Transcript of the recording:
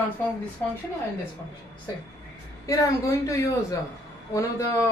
Transform this function and this function. Same. Here I am going to use one of the